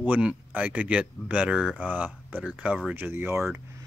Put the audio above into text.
I could get better coverage of the yard.